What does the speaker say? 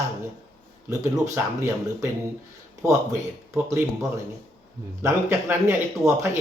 างเงี้ยหรือเป็นรูปสามเหลี่ยมหรือเป็นพวกเวทพวกลิ่มพวกอะไรเงี้ย หลังจากนั้นเนี่ยไอตัวพระเ